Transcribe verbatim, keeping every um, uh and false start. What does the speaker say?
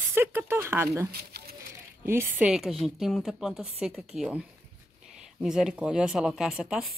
Seca torrada. E seca, gente. Tem muita planta seca aqui, ó. Misericórdia. Essa alocácia tá